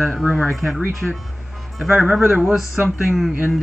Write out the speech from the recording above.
That room where I can't reach it. If I remember, there was something in